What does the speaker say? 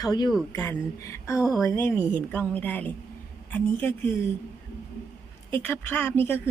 เขาอยู่กัน โอ้ยแม่หมีเห็นกล้องไม่ได้เลย อันนี้ก็คือ ไอ้คราบๆนี่ก็คือ